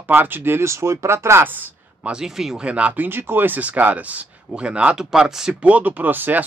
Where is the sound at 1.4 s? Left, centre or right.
Right.